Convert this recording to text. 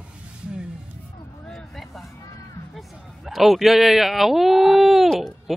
어우, 야야야, 아우.